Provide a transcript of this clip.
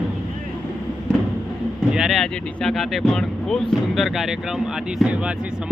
જ્યારે આજે ડીસા ખાતે પણ ખૂબ સુંદર કાર્યક્રમ આદિવાસી સમાજ.